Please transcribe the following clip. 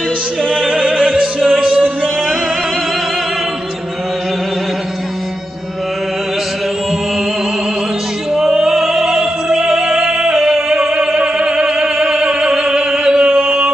Dolcezze strette nel bacio.